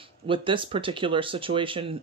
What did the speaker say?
With this particular situation,